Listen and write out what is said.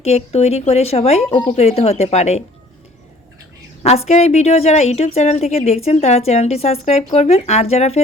Cake তৈরি করে সবাই উপকৃত হতে পারে। আজকের এই ভিডিও যারা ইউটিউব চ্যানেল থেকে দেখছেন তারা চ্যানেলটি সাবস্ক্রাইব করবেন, আর যারা